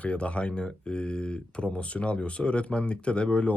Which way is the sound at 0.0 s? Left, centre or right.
Left.